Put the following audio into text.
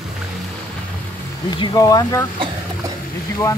Did you go under? Did you go under?